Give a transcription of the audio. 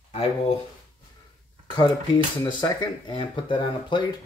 I will cut a piece in a second and put that on a plate.